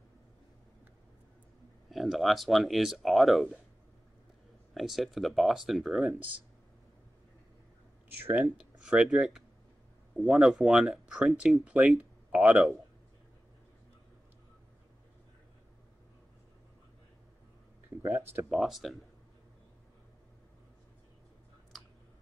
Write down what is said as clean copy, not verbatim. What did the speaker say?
And the last one is autoed. Nice hit for the Boston Bruins. Trent Frederic, 1 of 1 printing plate auto. Congrats to Boston.